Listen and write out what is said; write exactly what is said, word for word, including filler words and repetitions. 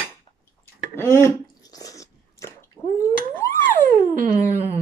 อืม อืม